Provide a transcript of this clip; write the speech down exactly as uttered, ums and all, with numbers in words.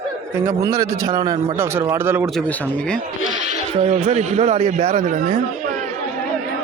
ఇంకా ముందర అయితే చాలా ఉన్నాయన్నమాట. ఒకసారి వాడదాలు కూడా చూపిస్తాను మీకు. సో ఒకసారి ఈ పిల్లలు అడిగే బేరం చూడండి.